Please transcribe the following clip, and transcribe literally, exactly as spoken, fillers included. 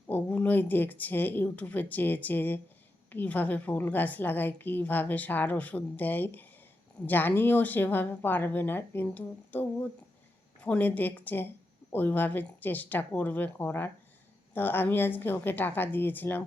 ওগুলোই দেখছে ইউটিউবে চেয়ে চেয়ে, কীভাবে ফুল গাছ লাগায়, কীভাবে সার ওষুধ দেয়। জানিও সেভাবে পারবে না, কিন্তু তবুও ফোনে দেখছে, ওইভাবে চেষ্টা করবে করার। তো আমি আজকে ওকে টাকা দিয়েছিলাম।